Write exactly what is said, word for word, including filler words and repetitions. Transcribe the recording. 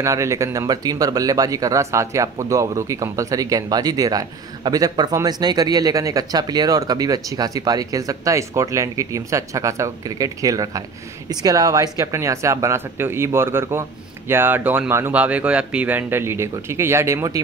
बना रहे, लेकिन नंबर तीन पर बल्लेबाजी कर रहा है, साथ ही आपको दो ओवरों की कंपलसरी गेंदबाजी दे रहा है। अभी तक परफॉर्मेंस नहीं करी है, लेकिन एक अच्छा प्लेयर है और कभी भी अच्छी खासी पारी खेल सकता है। स्कॉटलैंड की टीम से अच्छा खासा क्रिकेट खेल रखा है। इसके अलावा वाइस कैप्टन यहाँ से आप बना सकते हो ई बॉर्गर को या डॉन मानू भावे को या पी वैंडर लीडे को, ठीक है। या डेमो टीम।